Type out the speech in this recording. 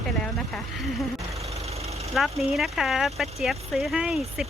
ไปแล้วนะคะ รอบนี้นะคะป้าเจี๊ยบซื้อให้